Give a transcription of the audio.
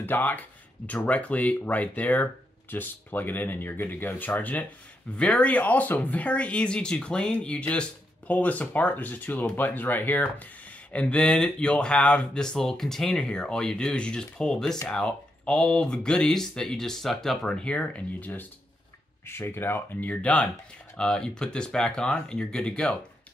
Dock directly right there. Just plug it in and you're good to go charging it. Also very easy to clean. You just pull this apart. There's just two little buttons right here. And then you'll have this little container here. All you do is you just pull this out. All the goodies that you just sucked up are in here, and you just shake it out and you're done. You put this back on and you're good to go.